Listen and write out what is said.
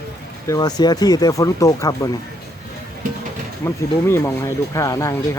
แต่ว่าเสียที่แต่ฝนตกครับบัดนี้ มันสิบ่มีหม่องให้ลูกค้านั่งเด้